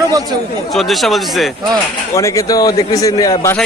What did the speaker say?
বলছে। 1400 বলতেছে। অনেকে তো দেখতেছি বাসায়।